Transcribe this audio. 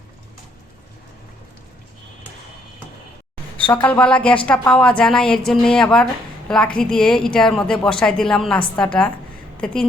সকালবেলা গ্যাসটা পাওয়া যায় না, এর জন্যে আবার লাকড়ি দিয়ে ইটার মধ্যে বসাই দিলাম নাস্তাটা। তো তিন।